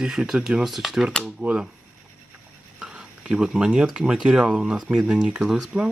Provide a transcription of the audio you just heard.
1994 года. Такие вот монетки. Материалы у нас медно-никелевый сплав.